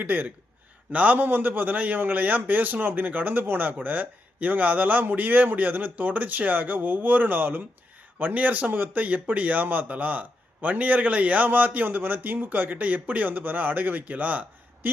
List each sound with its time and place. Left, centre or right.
0.0 s a man's voice: right